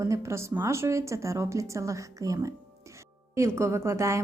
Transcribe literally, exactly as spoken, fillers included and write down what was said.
Вони просмажуються та робляться легкими. В тарілку викладаємо.